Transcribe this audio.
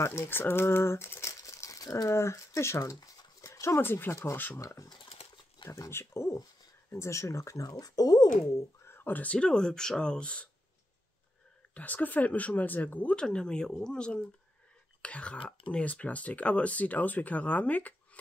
Nichts. Wir schauen. Schauen wir uns den Flakon schon mal an. Da bin ich. Oh, ein sehr schöner Knauf. Oh, das sieht aber hübsch aus. Das gefällt mir schon mal sehr gut. Dann haben wir hier oben so ein Keramik. Nee, ist Plastik. Aber es sieht aus wie Keramik.